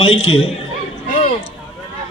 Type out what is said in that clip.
সবাইকে।